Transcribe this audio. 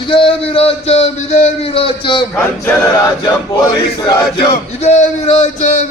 ఇదేమి రాజ్యం, ఇదేమి రాజ్యం, కంచెల రాజ్యం, పోలీసు రాజ్యం. ఇదేమి రాజ్యం.